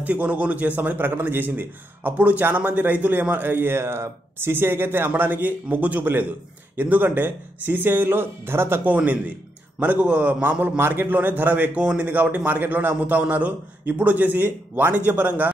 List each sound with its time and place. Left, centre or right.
0.0 s a man's voice: centre